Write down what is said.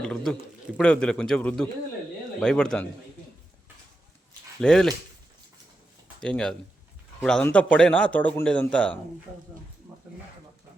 రుద్దు, ఇప్పుడే వద్దులే, కొంచెం రుద్దు, భయపడుతుంది. లేదులే, ఏం కాదు. ఇప్పుడు అదంతా పొడేనా తొడకుండేదంతా?